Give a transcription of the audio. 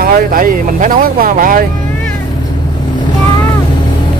Ơi, tại vì mình phải nói các bạn ơi.